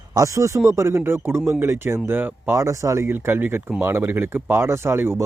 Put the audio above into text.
அஸ்வசும பெறுகின்ற குடும்பங்களைச் சேர்ந்த பாடசாலையில் கல்வி கற்கும் மாணவர்களுக்கு பாடசாலை